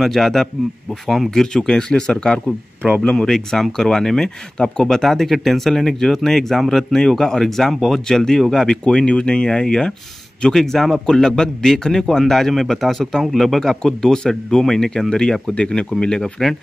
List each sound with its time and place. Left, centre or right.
0.0 s speech: centre
8.8 s speech: left
10.5 s speech: centre
13.6 s speech: centre
16.2 s speech: centre